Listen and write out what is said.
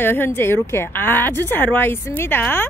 현재 이렇게 아주 잘 와 있습니다.